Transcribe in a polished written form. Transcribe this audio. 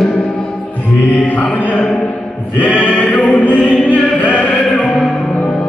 Ты ко мне, верю и не верю.